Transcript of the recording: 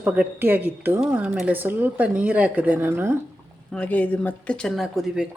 ಸ್ವಲ್ಪ ಗಟ್ಟಿಯಾಗಿತ್ತು, ಆಮೇಲೆ ಸ್ವಲ್ಪ ನೀರು ಹಾಕಿದೆ ನಾನು. ಹಾಗೆ ಇದು ಮತ್ತೆ ಚೆನ್ನಾಗಿ ಕುದಿಬೇಕು.